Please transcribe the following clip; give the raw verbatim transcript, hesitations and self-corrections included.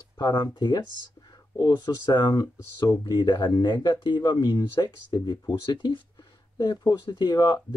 parentes. Och så sen så blir det här negativa minus x, det blir positivt. Det positiva, det